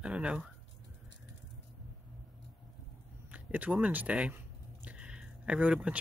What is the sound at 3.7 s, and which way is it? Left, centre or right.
Speech, right.